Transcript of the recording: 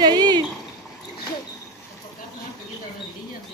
Ahí.